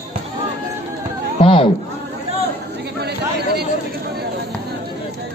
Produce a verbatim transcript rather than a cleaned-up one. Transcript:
Foul.